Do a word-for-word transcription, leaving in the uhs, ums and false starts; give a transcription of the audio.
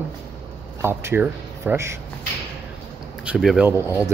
Popped here, fresh. It's gonna be available all day.